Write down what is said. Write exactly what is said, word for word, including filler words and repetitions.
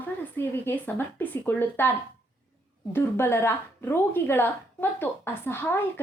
ಅವರ ಸೇವೆಗೆ ಸಮರ್ಪಿಸಿಕೊಳ್ಳುತ್ತಾನೆ. ದುರ್ಬಲರ, ರೋಗಿಗಳ ಮತ್ತು ಅಸಹಾಯಕ.